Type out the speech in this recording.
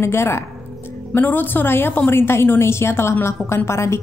Negara. Menurut Suraya, pemerintah Indonesia telah melakukan paradigma